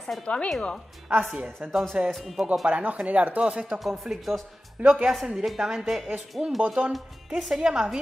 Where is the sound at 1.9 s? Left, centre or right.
Centre.